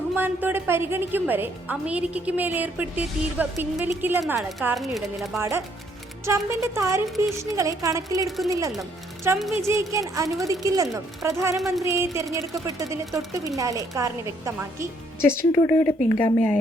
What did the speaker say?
ബഹുമാനത്തോടെ പരിഗണിക്കും വരെ അമേരിക്കയ്ക്ക് മേൽ ഏർപ്പെടുത്തിയ തീരുവ പിൻവലിക്കില്ലെന്നാണ് കാർണിയുടെ നിലപാട്. ട്രംപിന്റെ താരിഫ് ഭീഷണികളെ കണക്കിലെടുക്കുന്നില്ലെന്നും ട്രംപ് വിജയിക്കാൻ അനുവദിക്കില്ലെന്നും പ്രധാനമന്ത്രിയായി തിരഞ്ഞെടുക്കപ്പെട്ടതിന് തൊട്ടു പിന്നാലെ കാർണി വ്യക്തമാക്കി. ജസ്റ്റിൻ ട്രൂഡോയുടെ പിൻഗാമിയായ.